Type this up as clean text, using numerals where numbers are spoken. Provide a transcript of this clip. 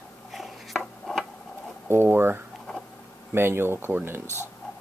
or manual coordinates.